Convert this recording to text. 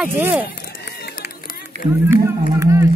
ஆச்சு. மிக அழகாக.